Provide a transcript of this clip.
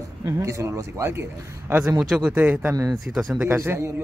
Que eso no lo hace cualquiera. ¿Hace mucho que ustedes están en situación de calle? Señor, yo